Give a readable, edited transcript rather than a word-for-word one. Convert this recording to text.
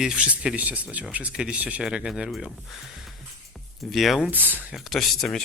Wszystkie liście straciła, wszystkie liście się regenerują. Więc jak ktoś chce mieć